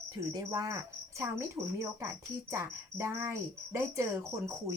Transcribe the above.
ถือได้ว่าชาวมิถุนมีโอกาสที่จะได้เจอคนคุย